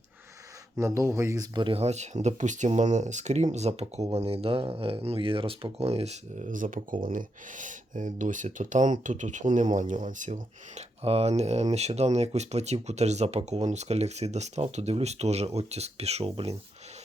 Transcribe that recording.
Надовго їх зберігати. Допустим, у мене скрім запакований, да? Ну, є розпакований, є запакований досі, то там тут нема нюансів. А нещодавно якусь платівку теж запаковану з колекції достав, то дивлюсь, теж оттиск пішов, блін.